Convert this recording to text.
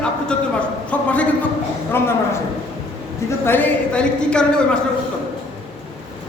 আপনি চৈত্র মাস, সব মাসে কিন্তু রমজান মাস আসে, কিন্তু তাইলে কী কারণে ওই মাসটা উত্তম?